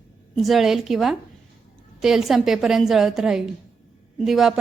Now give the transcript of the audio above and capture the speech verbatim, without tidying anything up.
जळेल किंवा तेल संपेपर्यंत जळत राहील. दिवा.